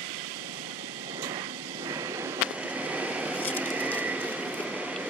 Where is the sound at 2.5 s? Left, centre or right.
Right.